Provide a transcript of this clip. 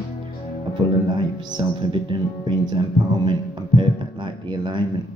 A full of life, self-evident, brings empowerment, and perfect like the alignment.